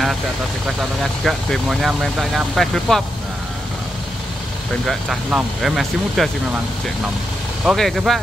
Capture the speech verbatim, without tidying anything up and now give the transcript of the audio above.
Di atas request juga demonya mintanya Paddle Pop. Nah, ben kayak cah nom, ya masih muda sih memang, cek nom. Oke, coba.